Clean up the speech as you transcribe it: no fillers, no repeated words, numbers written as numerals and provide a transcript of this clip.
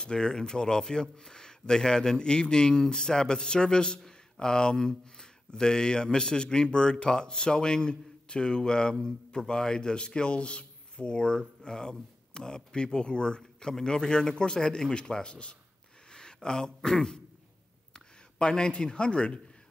There in Philadelphia. They had an evening Sabbath service. Mrs. Greenberg taught sewing to provide skills for people who were coming over here. And of course, they had English classes. By 1900,